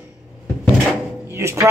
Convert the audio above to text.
You just